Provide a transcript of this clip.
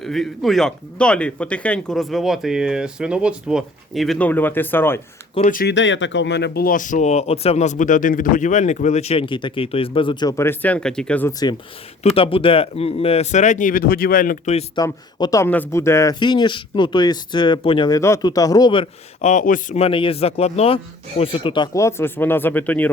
Ну як, далі потихеньку розвивати свиноводство і відновлювати сарай. Коротше, ідея така в мене була, що оце в нас буде один відгодівельник величенький такий, тобто без оцього перестінка, тільки з оцим. Тут буде середній відгодівельник, тобто там, отам у нас буде фініш, ну, тобто, поняли, да? Тут гровер, а ось у мене є закладна, ось отут клац, ось вона забетонірована.